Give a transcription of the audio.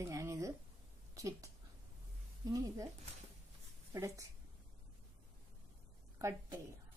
ഞാനിത് ചുറ്റി. ഇനി ഇത് ഇവിടെ കട്ട് ചെയ്യാം.